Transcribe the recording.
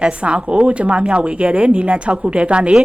အစားကိုကျမမျှဝေခဲ့တဲ့နည်းလမ်း6ခုထဲကနေ